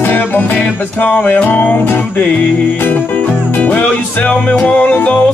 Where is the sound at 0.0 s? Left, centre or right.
Left.